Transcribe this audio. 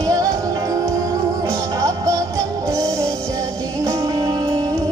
Sayangku, apa kan terjadi?